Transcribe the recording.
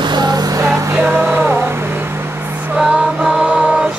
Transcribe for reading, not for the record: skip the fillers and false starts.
Postrapiony, wspomoże.